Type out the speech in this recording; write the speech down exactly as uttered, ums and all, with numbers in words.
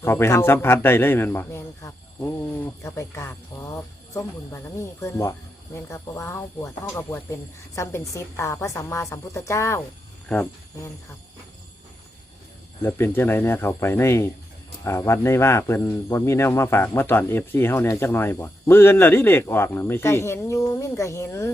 เข้าไปหันสัมผัสได้เลยแม่นบ่ แม่นครับ โอ้ ก็ไปกราบขอส้มบุญบารมีเพิ่น บ่ แม่นครับเพราะว่าเฮาบวชเฮาก็บวชเป็นซ้ำเป็นศิษย์อ่าพระสัมมาสัมพุทธเจ้า ครับ แม่นครับ แล้วเป็นจังไดเนี่ยเข้าไปในอ่าวัดในว่าเพิ่นบ่มีแนวมาฝากมาตอน เอฟ ซี เฮาแหน่จักหน่อยบ่มื้ออื่นแล้วที่เลขออกน่ะไม่ใช่ ก็เห็นอยู่มิ่นก็เห็น